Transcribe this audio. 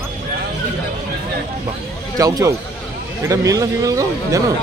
বাহ, চাউ চাউ। এটা মেল না ফিমেল গো জানো?